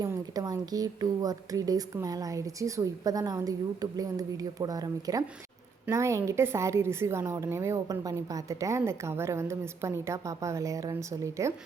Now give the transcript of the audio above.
உங்ககிட்ட வாங்கி 2 or 3 டேஸ்க்கு மேலே ஆயிடுச்சு. ஸோ இப்போ தான் நான் வந்து யூடியூப்லேயே வந்து வீடியோ போட ஆரம்பிக்கிறேன். நான் என்கிட்ட சாரீ ரிசீவ் ஆன உடனேவே ஓப்பன் பண்ணி பார்த்துட்டேன். அந்த கவரை வந்து மிஸ் பண்ணிட்டா பாப்பா விளையாடுறேன்னு சொல்லிட்டு.